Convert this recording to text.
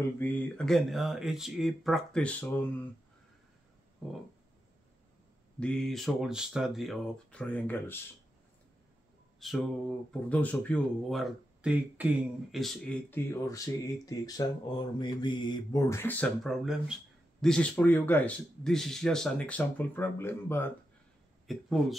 Will be again, it's a practice on the so-called study of triangles. So for those of you who are taking SAT or CAT exam or maybe board exam problems, this is for you guys. This is just an example problem, but it pulls.